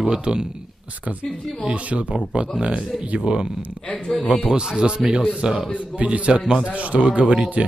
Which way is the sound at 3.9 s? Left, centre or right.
Left.